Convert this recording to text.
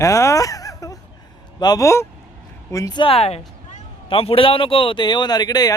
हा? बाबू उंच आहे. थांब, पुढे जाऊ नको, ते हे होणार. इकडे.